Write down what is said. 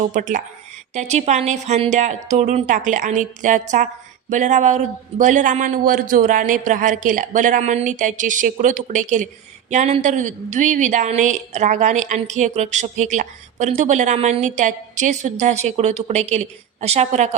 उपटला. त्याची पाने, फांद्या तोडून टाकल्या आणि त्याचा बलरामांवर जोराने प्रहार केला. बलरामांनी त्याचे शेकडो तुकडे केले. यानंतर द्विविदाने रागाने आणखी एक वृक्ष फेकला, परंतु बलरामांनी त्याचेसुद्धा शेकडो तुकडे केले. अशा.